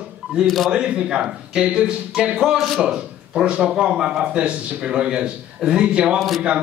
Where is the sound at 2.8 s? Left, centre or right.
Right.